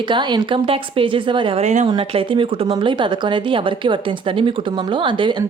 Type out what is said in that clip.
ఇక income tax pay చేసే వారు ఎవరైనా ఉన్నట్లయితే మీ కుటుంబంలో ఈ పథకం అనేది ఎవరికి వర్తించదండి మీ కుటుంబంలో. అదే.